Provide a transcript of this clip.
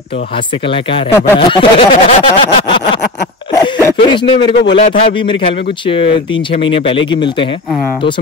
तो हास्य कलाकार है बड़ा। फिर इसने मेरे को बोला था अभी मेरे ख्याल में कुछ 3-6 महीने पहले की मिलते हैं। तो।